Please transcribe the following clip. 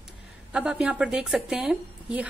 अब आप यहाँ पर देख सकते हैं ये।